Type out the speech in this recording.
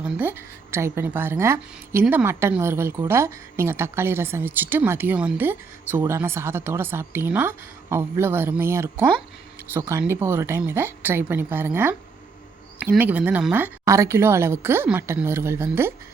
வந்து ட்ரை பண்ணி பாருங்கள். இந்த மட்டன் வறுவல் கூட நீங்கள் தக்காளி ரசம் வச்சுட்டு மதியம் வந்து சூடான சாதத்தோடு சாப்பிட்டீங்கன்னா அவ்வளோ அருமையாக இருக்கும். ஸோ கண்டிப்பாக ஒரு டைம் இதை ட்ரை பண்ணி பாருங்கள். இன்றைக்கி வந்து நம்ம 1/2 கிலோ அளவுக்கு மட்டன் வறுவல் வந்து